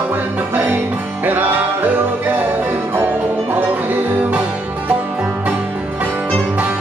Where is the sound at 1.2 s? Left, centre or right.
Right.